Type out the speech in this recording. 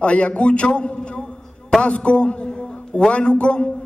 Ayacucho, Pasco, Huánuco.